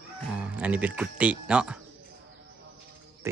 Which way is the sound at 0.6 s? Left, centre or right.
Centre.